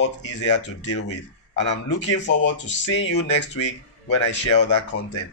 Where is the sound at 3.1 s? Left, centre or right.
Left.